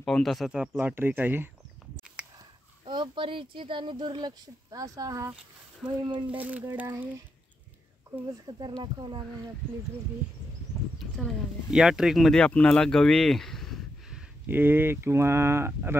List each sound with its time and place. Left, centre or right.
0.0 s speech: centre
0.7 s speech: right
2.2 s a sound: centre
2.9 s speech: right
4.6 s speech: right
5.9 s speech: right
6.2 s speech: centre
8.5 s speech: right
11.0 s a sound: centre
11.7 s speech: centre
12.3 s speech: centre
14.4 s speech: right